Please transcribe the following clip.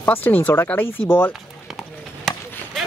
First இன்னிங்ஸோட கடைசி பால்.